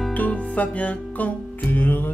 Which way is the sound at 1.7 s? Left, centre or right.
Left.